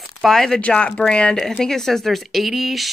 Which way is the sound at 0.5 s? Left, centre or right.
Left.